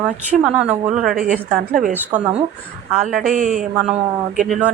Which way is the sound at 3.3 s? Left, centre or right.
Right.